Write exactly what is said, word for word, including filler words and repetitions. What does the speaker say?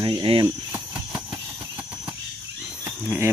Hai em. Hai em.